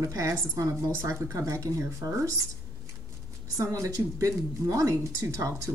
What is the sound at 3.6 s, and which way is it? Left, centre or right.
A woman's voice, right.